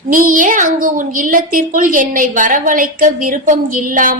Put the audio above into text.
நீயே அங்கு உன் இல்லத்திற்குள் என்னை வரவழைக்க விருப்பம் இல்லாமல்.